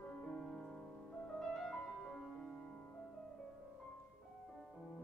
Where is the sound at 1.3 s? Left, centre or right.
Centre.